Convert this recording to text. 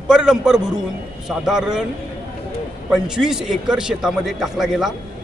Dumper भरून साधारण 25 एकर शेतामध्ये टाकला गेला.